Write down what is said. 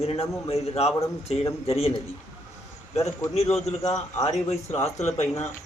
వినడము, రావడం చేయడం జరిగినది. గత కొన్ని రోజులుగా ఆర్యవైశ్యుల ఆస్తులపైన.